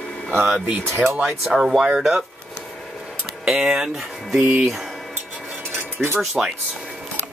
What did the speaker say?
The tail lights are wired up, and the reverse lights.